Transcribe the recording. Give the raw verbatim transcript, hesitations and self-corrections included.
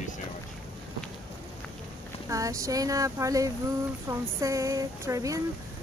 Uh, Shayna, parlez-vous français très bien?